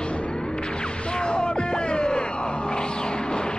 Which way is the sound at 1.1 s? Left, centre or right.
Left.